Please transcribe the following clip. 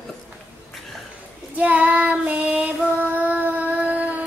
Ya me voy.